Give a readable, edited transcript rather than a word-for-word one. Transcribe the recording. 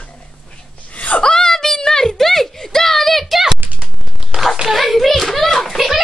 Å, vi nerder! Det er vi ikke! Kasta vekk brillene, da!